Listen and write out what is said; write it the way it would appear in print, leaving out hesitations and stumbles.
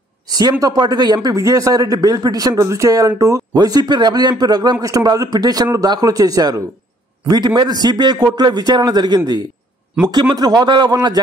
సీఎంతో పాటుగా MP Vijayasai Reddy bail petition రద్దు చేయాలంటూ YCP rebel MP Raghuramakrishnaraju పిటిషన్లు దాఖలు చేశారు. వీటి మీద సిబిఐ కోర్టులో విచారణ జరిగింది. ముఖ్యమంత్రి హోదాలో ఉన్న